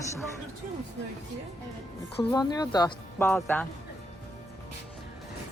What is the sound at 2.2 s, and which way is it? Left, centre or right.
Speech, centre.